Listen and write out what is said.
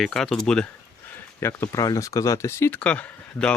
Яка тут буде, як то правильно сказати, сітка. Да.